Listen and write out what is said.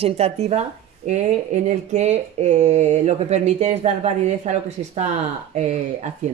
Representativa en el que lo que permite es dar validez a lo que se está haciendo.